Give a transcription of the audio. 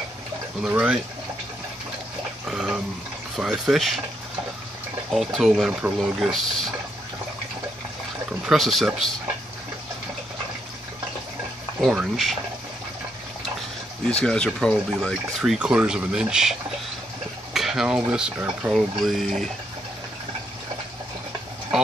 On the right, 5 fish, Altolamprologus compressiceps, orange. These guys are probably like 3/4 of an inch. The Calvus are probably